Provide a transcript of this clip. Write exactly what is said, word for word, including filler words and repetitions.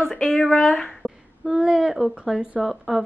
Era. Little close-up of